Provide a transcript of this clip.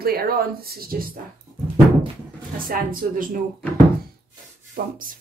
Later on, this is just a sand so there's no bumps.